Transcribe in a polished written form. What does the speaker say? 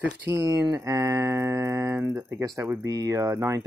15, and I guess that would be 9.